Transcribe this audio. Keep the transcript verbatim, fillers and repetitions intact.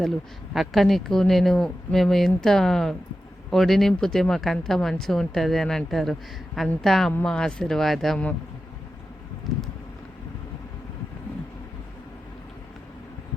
అక్క నీకు నేను మేము ఎంత ఒడి నింపితే మాకు అంతా మంచిగా ఉంటుంది అని అంటారు. అంతా అమ్మ ఆశీర్వాదము.